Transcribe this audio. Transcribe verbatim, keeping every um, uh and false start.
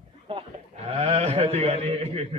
เออเดือนนี้.